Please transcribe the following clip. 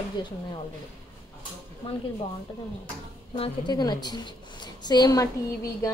చేసి ఉన్నాయి ఆల్రెడీ. మనకి ఇది బాగుంటుందేమో, నాకైతే ఇది నచ్చింది. సేమ్ మా టీవీ.